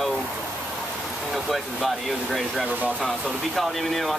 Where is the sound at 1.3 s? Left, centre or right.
Centre.